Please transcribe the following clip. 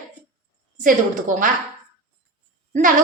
சேர்த்து கொடுத்துக்கோங்க. இந்த அளவு.